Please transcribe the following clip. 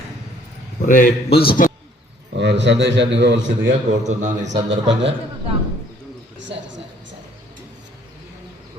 మరి మున్సిపల్ వారి సందేశాన్ని ఇవ్వవలసిందిగా కోరుతున్నాను ఈ సందర్భంగా. సరే సరే సరే.